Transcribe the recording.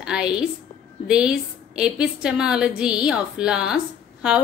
Eyes, this epistemology of loss, how